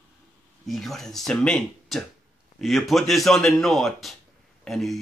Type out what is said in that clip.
You got the cement. You put this on the knot and you